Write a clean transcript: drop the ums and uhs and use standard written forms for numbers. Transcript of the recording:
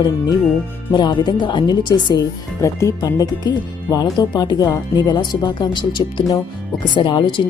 నీవు మరి ఆ విధంగా అన్యులు చేసే ప్రతి పండగకి వాళ్ళతో పాటుగా నీవెలా శుభాకాంక్షలు చెప్తున్నావు? ఒకసారి ఆలోచించు.